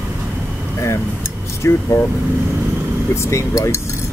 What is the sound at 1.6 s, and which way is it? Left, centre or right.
Speech, left.